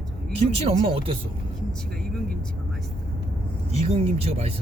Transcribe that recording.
김치는 엄마 어땠어? 김치가 익은 김치가 맛있더라. 익은 김치가 맛있어.